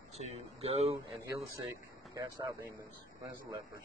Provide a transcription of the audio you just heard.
To go and heal the sick, cast out demons, cleanse the lepers.